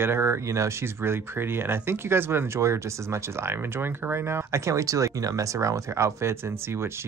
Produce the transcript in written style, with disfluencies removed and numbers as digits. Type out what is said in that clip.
Get her, you know, she's really pretty, and I think you guys would enjoy her just as much as I'm enjoying her right now. I can't wait to, like, you know, mess around with her outfits and see what she